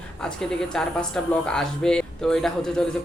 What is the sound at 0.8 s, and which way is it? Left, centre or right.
A man's voice, centre.